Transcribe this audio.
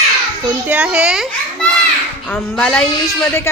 कोणते आहे? आंबाला इंग्लिशमध्ये काय?